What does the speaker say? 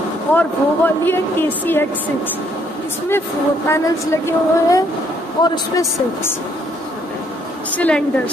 और वो वाली है KCX6। इसमें 4 पैनल्स लगे हुए हैं और उसमें 6 सिलेंडर्स।